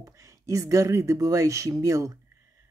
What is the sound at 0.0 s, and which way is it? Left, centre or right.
Speech, right.